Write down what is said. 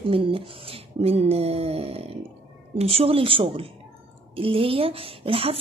من شغل لشغل، اللي هي الحرف.